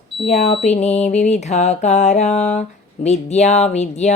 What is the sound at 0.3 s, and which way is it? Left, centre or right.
Speech, left.